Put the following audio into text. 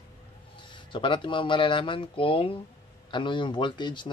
So, para natin malalaman kung ano yung voltage.